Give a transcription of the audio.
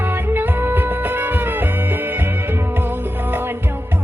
อนน้อง มองตอนเจ้า